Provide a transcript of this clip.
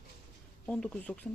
19.90.